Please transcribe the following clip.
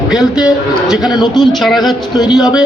ফেলতে, যেখানে নতুন চারাগাছ তৈরি হবে।